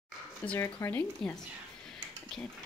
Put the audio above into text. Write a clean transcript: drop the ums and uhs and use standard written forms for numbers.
Is it recording? Yes. Okay.